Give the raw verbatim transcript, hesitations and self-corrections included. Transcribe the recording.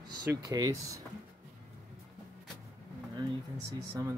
Suitcase. There you can see some of